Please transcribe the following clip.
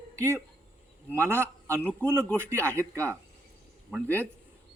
की मला अनुकूल गोष्टी आहेत का, म्हणजेच.